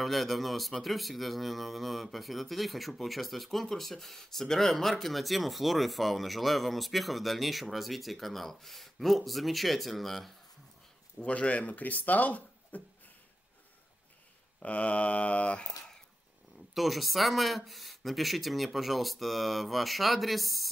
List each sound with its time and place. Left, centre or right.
0.0 s speech: centre
11.1 s speech: left
14.6 s a sound: left
16.7 s speech: centre